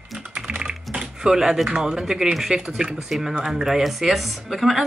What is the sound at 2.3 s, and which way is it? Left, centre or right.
Speech, centre.